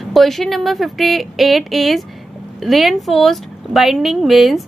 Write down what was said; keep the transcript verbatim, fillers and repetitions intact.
Question number fifty-eight is reinforced binding means.